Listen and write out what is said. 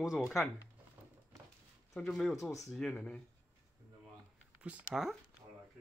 我怎么看？这样就没有做实验了呢。真的吗？不是啊？好了，可以。